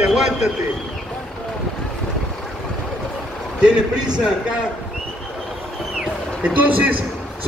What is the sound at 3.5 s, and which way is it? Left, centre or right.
A man's voice, centre.